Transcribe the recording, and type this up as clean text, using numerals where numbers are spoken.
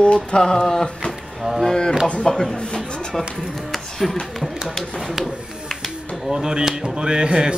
ーター。イエーイ、パフパフ。ちょっと待って。踊り踊れ。